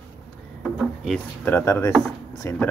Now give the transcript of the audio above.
Es tratar de centrar.